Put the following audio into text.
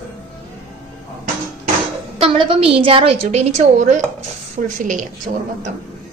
നമ്മളിപ്പോൾ മീൻചാറ് ഒഴിച്ചുട്ട് ഇനി ചോറ് ഫുൾഫിൽ ചെയ്യാം. ചോറ് മൊത്തം.